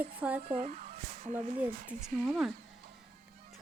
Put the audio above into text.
Fark o olabilir diyeceğim ama.